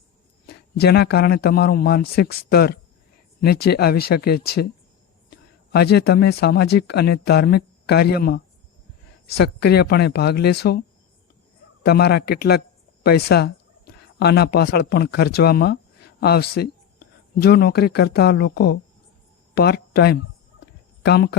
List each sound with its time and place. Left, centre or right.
0.4 s speech: left
5.7 s speech: left